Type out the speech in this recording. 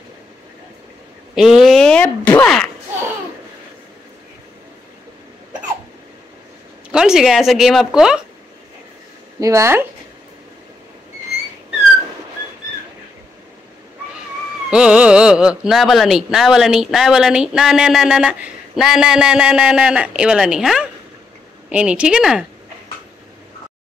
ए बा, कौन सिखाया ऐसा गेम आपको विवान? ओ, ओ, ओ, ओ, नया वाला नहीं, नया वाला नहीं, नया वाला नहीं, ना ना ना ना ना ना ना ना ना ना ना ना ना, ये वाला नहीं। हाँ ये नहीं, ठीक है ना।